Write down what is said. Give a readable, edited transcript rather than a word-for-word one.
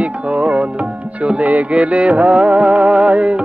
ক্ষণ চলে গেলে হায়।